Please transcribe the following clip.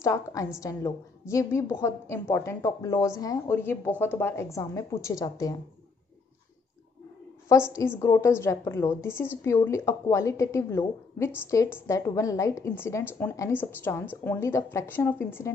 Stark Einstein law. ये भी बहुत इंपॉर्टेंट लॉज हैं और ये बहुत बार एग्जाम में पूछे जाते हैं। First is Grotthuss Draper law. This is purely a qualitative law which states that when light incidents on any substance, only the fraction of incident